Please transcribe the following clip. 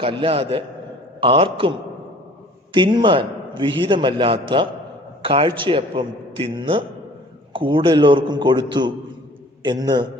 അല്ലാതെ ആർക്കും തിന്മാൻ വിഹിതമല്ലാത്ത കാഴ്ചയപ്പം തിന്ന് കൂടെയുള്ളവർക്കും കൊടുത്തു എന്ന്.